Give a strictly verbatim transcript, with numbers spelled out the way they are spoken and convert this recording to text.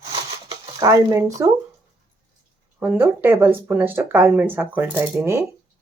ಕಾಳು ಮೆಣಸು ಒಂದು ಟೇಬಲ್ ಸ್ಪೂನಷ್ಟು ಕಾಳು ಮೆಣಸು ಹಾಕ್ಕೊಳ್ತಾ ಇದ್ದೀನಿ.